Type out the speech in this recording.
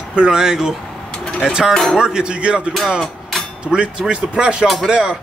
Put it on an angle and turn it, work it till you get off the ground to release the pressure off of there.